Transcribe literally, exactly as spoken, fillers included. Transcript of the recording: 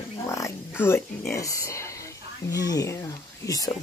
My goodness. Yeah, you're so